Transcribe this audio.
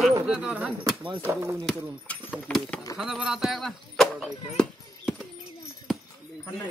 माणसं बघून हे करून. खाना बरं आता एकदा.